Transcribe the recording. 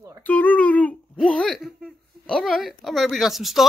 What? All right, we got some stuff.